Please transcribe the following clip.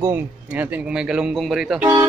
Tingnan natin kung may galunggong ba rito.